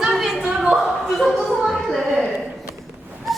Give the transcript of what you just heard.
인 줄 알고 주섬주섬 하길래.